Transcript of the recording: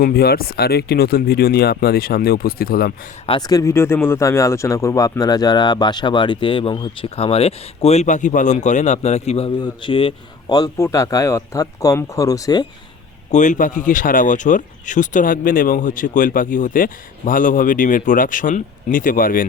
Viewers, আরও একটি নতুন ভিডিও নিয়ে আপনাদের সামনে উপস্থিত হলাম। আজকের ভিডিওতে মূলত আমি আলোচনা করব আপনারা যারা বাসা বাড়িতে এবং হচ্ছে খামারে কোয়েল পাখি পালন করেন, আপনারা কিভাবে হচ্ছে অল্প টাকায় অর্থাৎ কম খরচে কোয়েল পাখিকে সারা বছর সুস্থ রাখবেন এবং হচ্ছে কোয়েল পাখি হতে ভালোভাবে ডিমের প্রোডাকশন নিতে পারবেন।